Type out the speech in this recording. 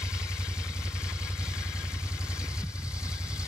(no speech)